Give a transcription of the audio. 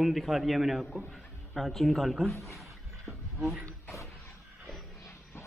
Room दिखा दिया मैंने आपको प्राचीन काल का। और।